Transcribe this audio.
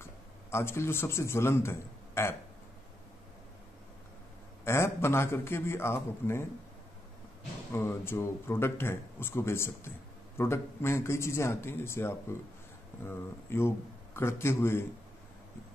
आजकल जो सबसे ज्वलंत है ऐप, ऐप बना करके भी आप अपने जो प्रोडक्ट है उसको बेच सकते हैं। प्रोडक्ट में कई चीज़ें आती हैं, जैसे आप योग करते हुए।